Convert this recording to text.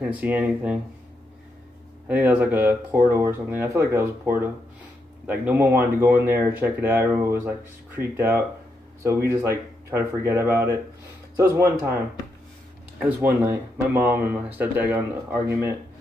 Couldn't see anything. I think that was like a portal or something. I feel like that was a portal. Like no one wanted to go in there or check it out. Everyone was like creeped out. So we just like try to forget about it. So it was one time. It was one night. My mom and my stepdad got in an argument.